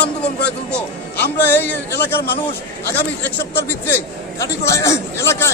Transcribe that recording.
আন্দোলন করে তুলব। আমরা এই এলাকার মানুষ আগামী এক সপ্তাহের ভিতরে কাটিগড়া এলাকায়।